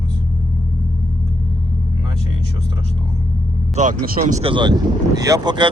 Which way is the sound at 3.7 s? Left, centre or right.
Right.